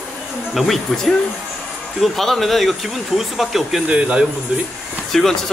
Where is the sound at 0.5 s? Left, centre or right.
Centre.